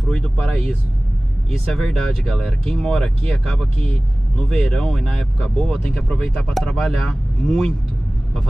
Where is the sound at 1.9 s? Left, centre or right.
Centre.